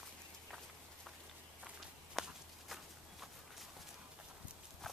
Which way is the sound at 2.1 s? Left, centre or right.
Centre.